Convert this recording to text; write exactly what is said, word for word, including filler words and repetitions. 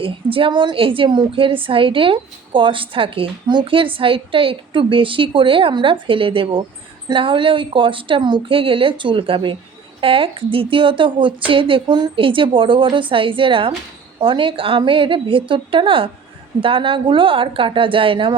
যেমন এই যে মুখের সাইডে কষ থাকে, মুখের সাইডটা একটু বেশি করে আমরা ফেলে দেব, না হলে ওই কষটা মুখে গেলে চুলকাবে। এক দ্বিতীয়ত হচ্ছে দেখুন এই যে বড় বড় সাইজের আম, অনেক আমের ভেতরটা না দানাগুলো আর কাটা যায় না।